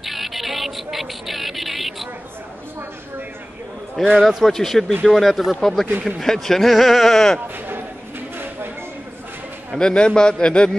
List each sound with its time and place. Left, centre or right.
0.0 s a sound: centre
4.0 s speech: centre
5.6 s speech: centre
9.8 s a man's voice: left